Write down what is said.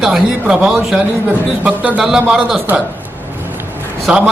काही प्रभावशाली व्यक्तीच फक्त डल्ला मारत असतात.